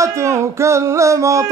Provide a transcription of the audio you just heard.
وكل ما.